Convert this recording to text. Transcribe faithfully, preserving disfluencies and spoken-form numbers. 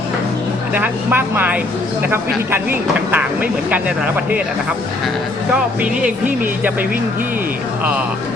นะฮะมากมายนะครับวิธีการวิ่งต่างๆ ไม่เหมือนกันในแต่ละประเทศอะนะครับ อ่า ก็ปีนี้เองพี่มีจะไปวิ่งที่เอ่อ